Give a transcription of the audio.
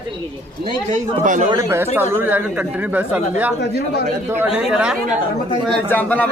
नहीं गई। तो भाई लोग बहस चालू हो जाएगा, कंटिन्यू बहस चालू लिया। तो अरे करा एग्जांपल।